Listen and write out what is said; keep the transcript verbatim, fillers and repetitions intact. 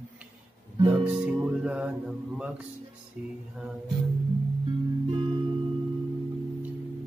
Nagsimula ng magsisihan.